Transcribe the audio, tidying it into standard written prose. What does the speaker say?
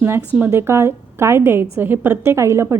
स्नॅक्समध्ये काय काय द्यायचं हे प्रत्येक आईला पडलेलं.